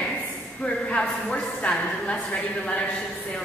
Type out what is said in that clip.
Who were perhaps more stunned and less ready to let our ship sail.